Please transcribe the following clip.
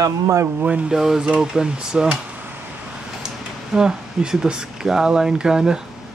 My window is open, so you see the skyline kind of.